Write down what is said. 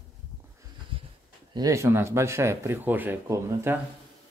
Здесь у нас большая прихожая комната.